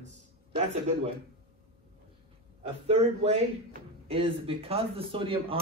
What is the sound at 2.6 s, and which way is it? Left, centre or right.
A man's voice, centre.